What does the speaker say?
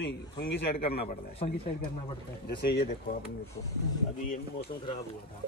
नहीं, फंगीसाइड करना पड़ता है। फंगीसाइड करना पड़ता है। जैसे ये देखो, आपने देखो अभी ये मौसम खराब हुआ था।